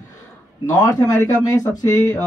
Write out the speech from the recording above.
north America में सबसे